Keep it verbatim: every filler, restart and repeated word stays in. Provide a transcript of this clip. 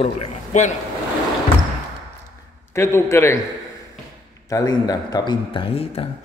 Problema. Bueno, ¿qué tú crees? Está linda, está pintadita.